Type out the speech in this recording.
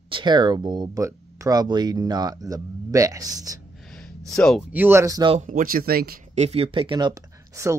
Terrible, but probably not the best. So you let us know what you think if you're picking up.